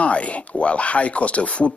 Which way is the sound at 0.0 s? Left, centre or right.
Left.